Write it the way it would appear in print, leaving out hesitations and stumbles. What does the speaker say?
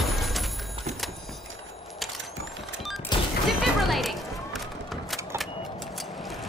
Defibrillating.